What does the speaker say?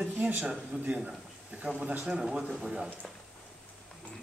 Інша людина, яка буде почне наводити порядок.